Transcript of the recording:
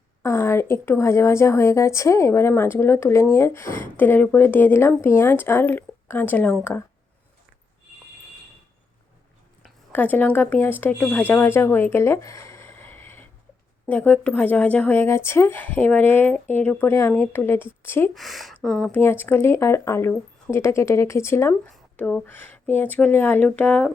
আর একটু ভাজা ভাজা হয়ে গেছে। এবারে মাছগুলো তুলে নিয়ে তেলের উপরে দিয়ে দিলাম পেঁয়াজ আর কাঁচা লঙ্কা। কাঁচা লঙ্কা পেঁয়াজটা একটু ভাজা ভাজা হয়ে গেলে, দেখো একটু ভাজা ভাজা হয়ে গেছে। এবারে এর উপরে আমি তুলে দিচ্ছি পেঁয়াজকলি আর আলু যেটা কেটে রেখেছিলাম। তো পেঁয়াজকলি আলুটা।